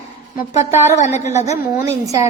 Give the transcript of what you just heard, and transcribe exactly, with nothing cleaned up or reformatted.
മുപ്പത്താറ് വന്നിട്ടുള്ളത് മൂന്ന് ഇഞ്ചാണ്.